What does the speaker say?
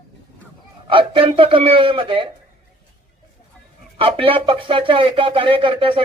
अत्यंत कमी वेळेमध्ये आपल्या पक्षाच्या एका कार्यकर्त्यासाठी.